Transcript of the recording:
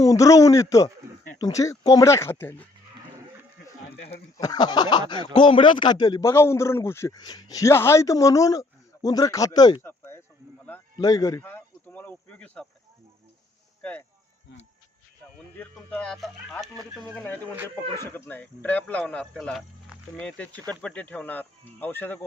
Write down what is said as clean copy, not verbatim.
उंदरं होऊन इथं तुमची कोंबड्या खात्याली, कोंबड्याच खात्याली. बघा उंदरण घुशी हे आहेत म्हणून उंदरं खातय. साप आहे सांगतो तुम्हाला. लय गरीब. हा तुम्हाला उपयोगी साप आहे. काय उंदीर तुमचा आता आतमध्ये तुम्ही का नाही ते उंदीर पकडू शकत नाही. ट्रॅप लावणार त्याला तुम्ही, ते चिकटपट्टी ठेवणार, औषध.